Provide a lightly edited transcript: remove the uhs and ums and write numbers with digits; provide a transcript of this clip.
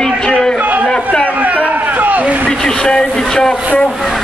Vince l'80, 11 6 18.